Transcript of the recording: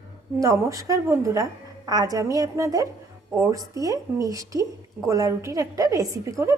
নমস্কার বন্ধুরা, আজ আমি আপনাদের ওটস দিয়ে মিষ্টি গোলা রুটির একটা রেসিপি করে।